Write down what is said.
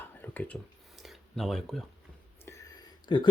이렇게 좀 나와 있고요.